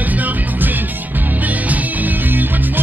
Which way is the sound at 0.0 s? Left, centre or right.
Right.